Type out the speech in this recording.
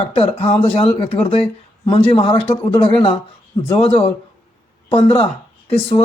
Factor हा आमचा channel व्यक्त करतोय. म्हणजे महाराष्ट्रात उद्धव ठाकरेंना जवळजवळ 15 ते 16.